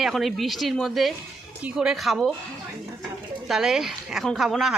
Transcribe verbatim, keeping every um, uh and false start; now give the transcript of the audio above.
এখন এই বৃষ্টির মধ্যে কি করে খাবো, তাহলে এখন খাবো না।